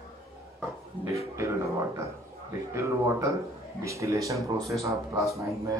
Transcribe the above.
Distilled water. Distilled water, distillation process आप class 9 में।